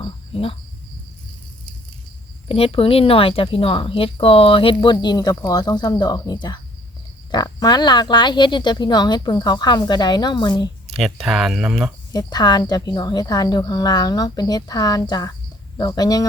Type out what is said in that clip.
นี่เนาะ เป็นเห็ดผึ้งนิดหน่อยจ้ะพี่น้องเห็ดกอเห็ดบดดินกับพอสองสามดอกนี่จ้ะ กะมันหลากหลายเห็ดอยู่จ้ะพี่น้องเห็ดผึ้งเขาค่ำก็ได้เนาะมื้อนี้ เห็ดทานน้ำเนาะ เห็ดทานจ้ะพี่น้องเห็ดทานอยู่ข้างล่างเนาะเป็นเห็ดทานจ้ะดอกก็ยัง